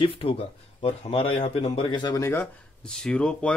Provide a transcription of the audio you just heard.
Shift होगा और हमारा यहाँ पे नंबर कैसा बनेगा, 0.